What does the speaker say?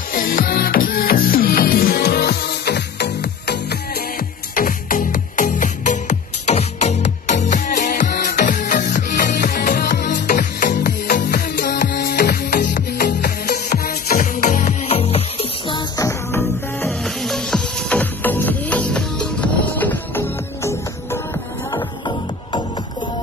And I can't see it all.